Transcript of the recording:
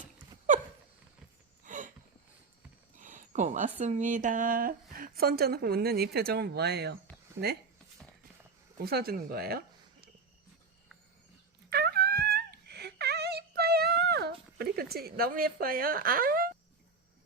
고맙습니다. 손 져놓고 웃는 이 표정은 뭐예요? 네? 웃어주는 거예요? 아, 이뻐요. 우리 그치 너무 예뻐요. 아.